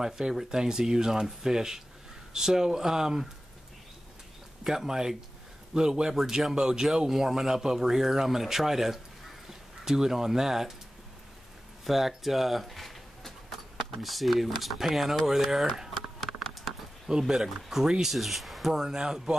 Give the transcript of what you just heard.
My favorite things to use on fish. So, got my little Weber Jumbo Joe warming up over here. I'm going to try to do it on that. In fact, let me see, let's pan over there. A little bit of grease is burning out the